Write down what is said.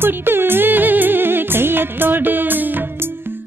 புட்டு கையத்தோடு.